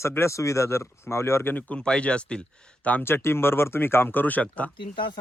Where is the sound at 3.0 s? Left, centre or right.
Left.